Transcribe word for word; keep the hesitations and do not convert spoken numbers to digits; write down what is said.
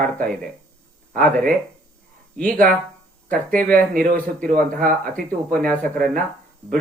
ಕಾಡ್ತಾ ಇದೆ. ಆದರೆ ಈಗ ಕರ್ತವ್ಯ ನಿರ್ವಹಿಸುತ್ತಿರುವಂತಹ ಅತಿಥಿ ಉಪನ್ಯಾಸಕರನ್ನ.